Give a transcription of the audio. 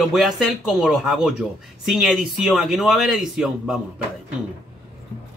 Los voy a hacer como los hago yo, sin edición. Aquí no va a haber edición. Vámonos, espérate.